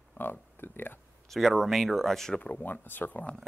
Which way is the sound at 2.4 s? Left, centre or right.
Left.